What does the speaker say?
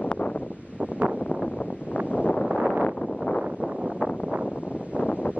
(no speech)